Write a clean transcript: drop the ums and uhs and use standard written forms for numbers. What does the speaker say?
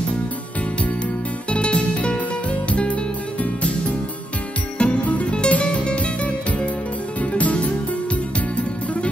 (no speech)